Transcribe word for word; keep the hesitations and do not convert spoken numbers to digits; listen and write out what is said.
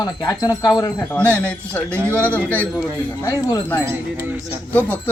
की अचानक का बरं फॅट वाढला? नाही नाही, डेअरीवाला तसं काहीच बोलत नाही. काहीच बोलत नाही. तो फक्त.